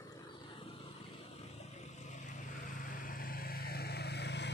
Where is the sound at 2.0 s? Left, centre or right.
Left.